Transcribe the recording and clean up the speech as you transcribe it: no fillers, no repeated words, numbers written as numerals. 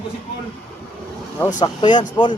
Oh, sakto yan, Paul.